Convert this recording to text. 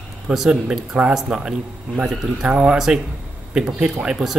Person ແມ່ນ class ເນາະ. ອັນນີ້ມາຈາກຕົວນີ້. ຖ້າເຮົາໃຊ້ເປັນປະເພດຂອງ IPerson.